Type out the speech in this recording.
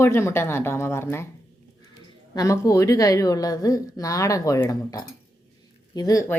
കോഴിയുടെ മുട്ട എന്നാട്ടോ അമ്മ പറഞ്ഞേ. നമുക്ക് ഒരു കരുവുള്ളത് നാടൻ കോഴിയുടെ മുട്ട. ഇത്.